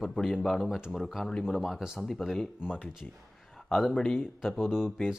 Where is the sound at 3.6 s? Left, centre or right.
Centre.